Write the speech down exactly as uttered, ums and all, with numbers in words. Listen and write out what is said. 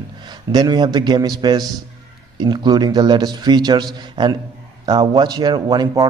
Then we have the game space, including the latest features. And uh, watch here one important.